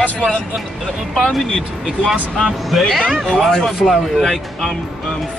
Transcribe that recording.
Was voor een paar minuten. Ik was aan buiten. Ik was Ah, joh, flauw, joh. Like.